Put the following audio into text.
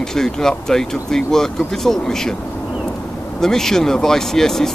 Include an update of the work of Resort Mission. The mission of ICS is